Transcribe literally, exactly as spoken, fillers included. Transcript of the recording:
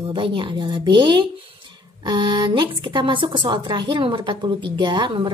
Jawabannya adalah B. Uh, next kita masuk ke soal terakhir nomor empat puluh tiga. Nomor